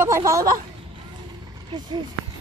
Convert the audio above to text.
Go play volleyball?